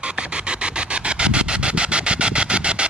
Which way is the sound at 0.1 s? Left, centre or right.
Right.